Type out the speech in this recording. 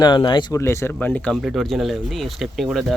Noise కూడా లేదు sir. బండి కంప్లీట్ ఒరిజినల్ ఉంది. ఈ స్టెప్ని కూడా.